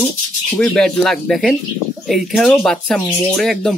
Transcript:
খুবই bad luck. দেখেন এইখানেও বাচ্চা মরে একদম।